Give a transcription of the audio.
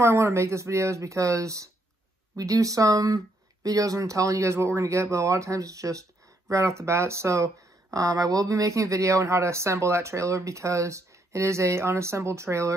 Why I want to make this video is because we do some videos on telling you guys what we're going to get, but a lot of times it's just right off the bat. So I will be making a video on how to assemble that trailer because it is a unassembled trailer.